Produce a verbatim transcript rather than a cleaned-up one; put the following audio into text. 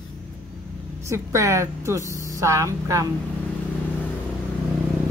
สิบแปดจุดสาม กรัม